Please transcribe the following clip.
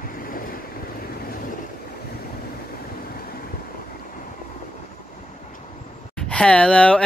Hello.